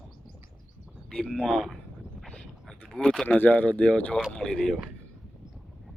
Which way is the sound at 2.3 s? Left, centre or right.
Centre.